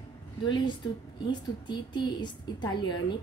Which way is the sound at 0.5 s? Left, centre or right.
Centre.